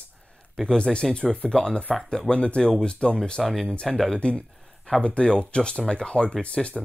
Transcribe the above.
Because they seem to have forgotten the fact that when the deal was done with Sony and Nintendo, they didn't have a deal just to make a hybrid system.